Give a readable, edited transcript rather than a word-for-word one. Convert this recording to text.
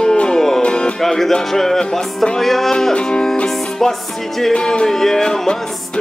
Когда же построят спасительные мосты?